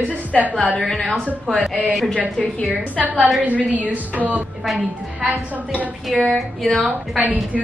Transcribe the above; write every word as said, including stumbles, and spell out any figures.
There's a step ladder, and I also put a projector here. The step ladder is really useful if I need to hang something up here, you know, if I need to.